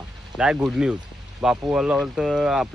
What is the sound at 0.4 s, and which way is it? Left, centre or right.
Speech, centre.